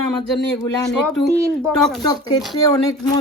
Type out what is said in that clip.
আমার জন্য এগুলা আনে, একটু টক টক খেতে অনেক।